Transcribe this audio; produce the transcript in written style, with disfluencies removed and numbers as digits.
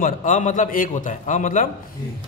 अ मतलब एक होता है, अ मतलब।